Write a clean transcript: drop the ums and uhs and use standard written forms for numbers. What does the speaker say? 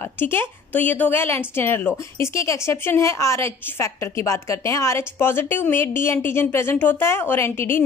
ठीक है, तो ये तो हो गया लैंडस्टेनर लॉ। इसकी एक एक्सेप्शन है, RH factor की बात करते हैं। RH positive में D antigen present होता है और एंटी डी।